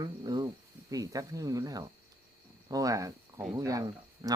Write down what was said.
เออ ปี้จัดหื้ออยู่แล้ว เพราะว่าของทุกอย่าง